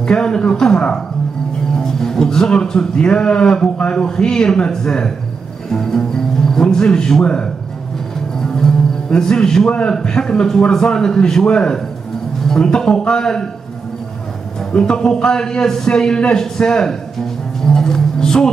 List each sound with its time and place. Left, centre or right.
0.0 s a man's voice: centre
8.4 s music: centre
10.0 s a man's voice: centre
14.7 s a man's voice: centre
17.6 s music: centre